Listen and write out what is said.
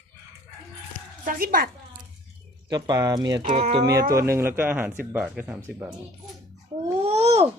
30 บาท ก็ปลาเมียตัวตัวเมียตัวหนึ่งแล้วก็อาหาร10 บาทก็30 บาท โอ้